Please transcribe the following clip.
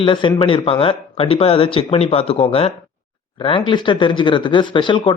Send பண்ணியிருப்பாங்க. கண்டிப்பாக அதை செக் பண்ணி பார்த்துக்கோங்க. ரேங்க் லிஸ்ட்டை தெரிஞ்சுக்கிறதுக்கு ஸ்பெஷல்.